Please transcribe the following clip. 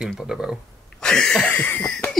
Film podobał.